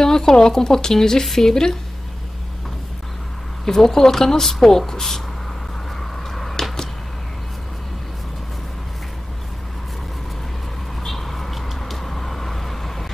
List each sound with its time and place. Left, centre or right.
0.0 s speech: centre
3.6 s speech: centre
5.9 s arrow: centre
11.0 s vehicle: centre